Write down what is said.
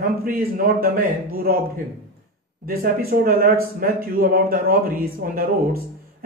Humphrey is not the man who robbed him. This episode alerts Matthew about the robberies on the roads.